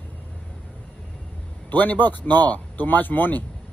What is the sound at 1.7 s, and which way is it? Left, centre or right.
Speech, left.